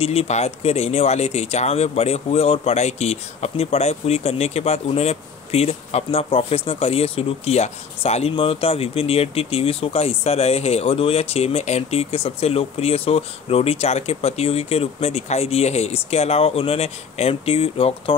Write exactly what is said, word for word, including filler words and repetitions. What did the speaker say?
दिल्ली, भारत के रहने वाले थे, जहां वे बड़े हुए और पढ़ाई की। अपनी पढ़ाई पूरी करने के बाद उन्होंने फिर अपना प्रोफेशनल करियर शुरू किया। शालीन मल्होत्रा विभिन्न reality TV show का हिस्सा रहे हैं और दो हज़ार छह में एमटीवी के सबसे लोकप्रिय शो रोडी चार के प्रतियोगी के रूप में दिखाई दिए हैं। इसके अलावा उन्होंने एमटीवी रॉकथॉन।